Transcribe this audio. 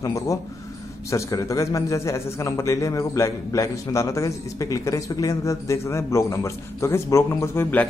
Number को search करें। तो गाइस मैंने जैसे SS का नंबर ले लिया, मेरे को ब्लैक लिस्ट में डालना था। गाइस इस पर क्लिक करें, इस पर क्लिक करने के बाद देख सकते हैं ब्लॉक नंबर्स। तो guys block numbers को भी ब्लैक